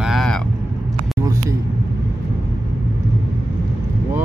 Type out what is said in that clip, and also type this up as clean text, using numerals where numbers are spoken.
Wow. We'll see.